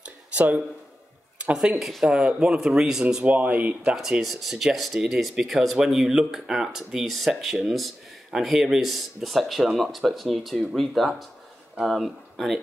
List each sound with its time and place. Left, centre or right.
0.0 s a sound: right
1.4 s speech: centre
1.8 s speech: centre
2.0 s speech: centre
3.3 s speech: right
3.9 s speech: centre